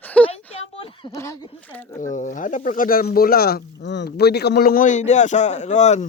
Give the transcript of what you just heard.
20 ang bola. Oh, hanap ra ka ng bola. Pwede ka mulungoy diya sa kuan.